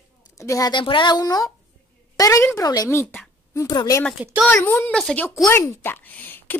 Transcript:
Desde la temporada 1, pero hay un problemita. Un problema que todo el mundo se dio cuenta. Que